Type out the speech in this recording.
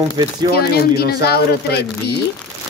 Confezione un dinosauro 3D.